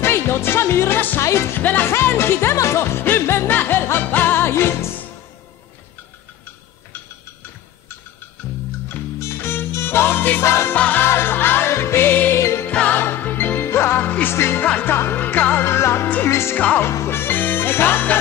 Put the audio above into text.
פינות שמיר ושייט, ולכן קידם אותו למנהל הבית. פוטיפר פעל על פי קו, אשתי הייתה קלת משכב.